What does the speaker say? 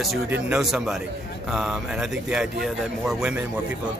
Who didn't know somebody. And I think the idea that more women, more people of